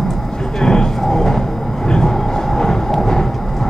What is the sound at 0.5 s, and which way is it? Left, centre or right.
Vehicle, centre.